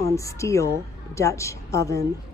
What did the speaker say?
On steel Dutch oven.